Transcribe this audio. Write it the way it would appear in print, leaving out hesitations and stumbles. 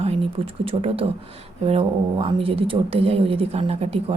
হয়নি, পুচকু ছোটো তো, এবারে ও আমি যদি চড়তে যাই ও যদি কান্নাকাটি করে।